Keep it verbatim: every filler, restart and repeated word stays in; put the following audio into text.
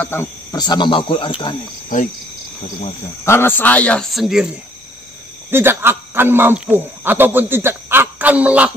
Datang bersama Magul Argani. Baik, Datuk Marga. Karena saya sendiri tidak akan mampu ataupun tidak akan melakukan.